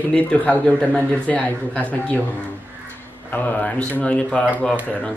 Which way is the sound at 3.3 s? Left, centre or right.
Centre.